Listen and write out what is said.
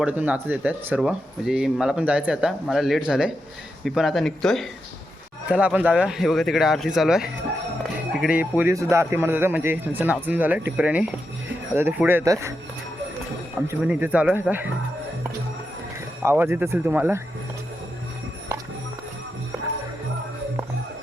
वाड्यातून नाचत येत आहेत सर्व. म्हणजे मला पण जायचं आहे आता, मला लेट झालं आहे, मी पण आता निघतोय. चला आपण जाऊया. हे बघा, तिकडे आरती चालू आहे. तिकडे पोरीसुद्धा आरती म्हणत होते, म्हणजे त्यांचं नाचून झालं आहे टिपऱ्याने. आता ते पुढे येतात. आमची पण इथे चालू आहे आता. आवाज येत असेल तुम्हाला.